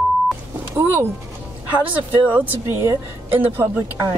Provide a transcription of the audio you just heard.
Ooh, how does it feel to be in the public eye?